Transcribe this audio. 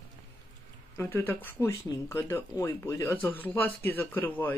А то так вкусненько, да? Ой, боже, а за глазки закрываю.